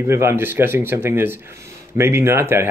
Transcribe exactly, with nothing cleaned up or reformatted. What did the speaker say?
Even if I'm discussing something that's maybe not that